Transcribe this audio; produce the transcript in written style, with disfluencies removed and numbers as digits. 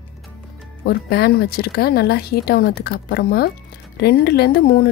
ஒரு பேன் வச்சுருக்கேன். நல்லா ஹீட் ஆனதுக்கு அப்புறமா 2லேருந்து 3